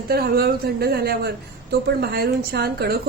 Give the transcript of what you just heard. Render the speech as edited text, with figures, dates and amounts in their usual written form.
नंतर हळूहळू थंड झाल्यावर तो पण बाहेरून छान कडक.